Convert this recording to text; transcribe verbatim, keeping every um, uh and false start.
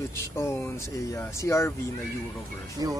Which owns a uh, C R V na Euro version.